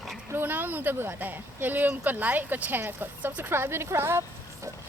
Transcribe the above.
รู้นะว่ามึงจะเบื่อแต่ อย่าลืมกดไลค์ กดแชร์ กด subscribe ด้วยนะครับ